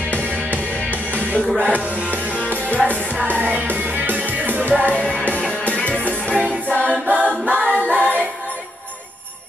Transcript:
Look around, grass is high, feels alright. It's the springtime of my life.